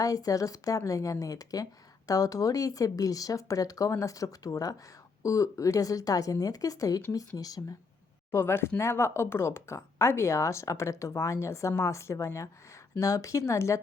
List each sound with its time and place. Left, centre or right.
0.0 s speech: left
8.3 s speech: left